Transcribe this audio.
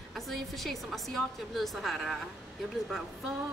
Alltså i och för sig som asiat, jag blir så här, jag blir bara, vad?